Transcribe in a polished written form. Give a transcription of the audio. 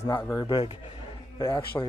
Not very big. They actually